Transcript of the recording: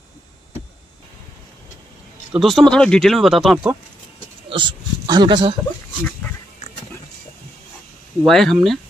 तो दोस्तों मैं थोड़ा डिटेल में बताता हूँ आपको। हल्का सा वायर हमने।